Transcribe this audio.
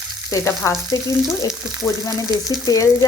তো এটা ভাজতে কিন্তু একটু পরিমাণে বেশি তেল।